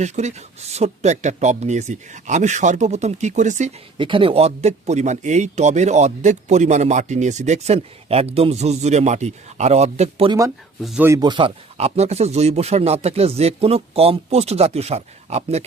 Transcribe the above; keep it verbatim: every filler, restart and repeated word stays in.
বিশেষ করে ছোট্ট একটা টব নিয়েছি। আমি সর্বপ্রথম কি করেছি, এখানে অর্ধেক পরিমাণ, এই টবের অর্ধেক পরিমাণ মাটি নিয়েছি। দেখছেন একদম ঝুরঝুরে মাটি, আর অর্ধেক পরিমাণ জৈব সার। আপনার কাছে জৈব সার না থাকলে যে কোনো কম্পোস্ট জাতীয় সার আপনাকে।